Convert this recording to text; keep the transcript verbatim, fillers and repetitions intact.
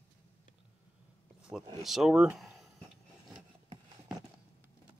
Flip this over.